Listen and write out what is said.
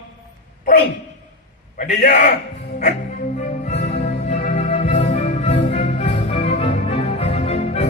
Prung! Padilla!